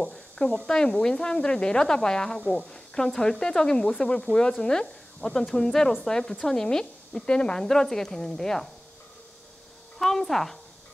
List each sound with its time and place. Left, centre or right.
0.0 s a sound: centre
0.7 s a woman's voice: centre
9.9 s a woman's voice: centre